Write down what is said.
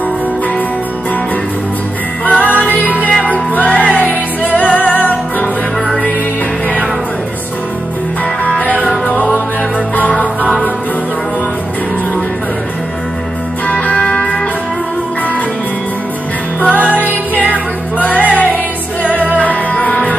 Money can't replace it, the memory can't erase it. And I know I'm never gonna find another one to replace it. Money can't replace it.